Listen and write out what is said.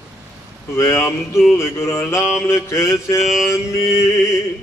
ועמדו לגורלם לקץ הימים.